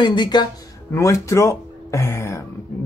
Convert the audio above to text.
Indica nuestro